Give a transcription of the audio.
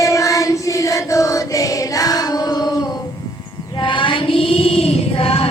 वांछिल तो ते लावो. राणी.